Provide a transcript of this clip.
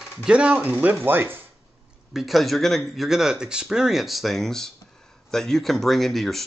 Get out and live life, because you're gonna experience things that you can bring into your